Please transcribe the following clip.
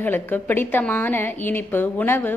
பிடித்தமான இனிப்பு உணவு.